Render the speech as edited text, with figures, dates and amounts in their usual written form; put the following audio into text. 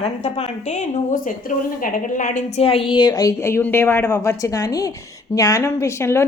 పరంతప అంటే నువ్వు శత్రువులను గడగడలాడించే అయి ఉండేవాడు అవ్వచ్చు, కానీ జ్ఞానం విషయంలో.